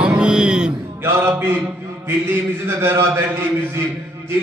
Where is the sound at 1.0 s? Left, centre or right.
Right.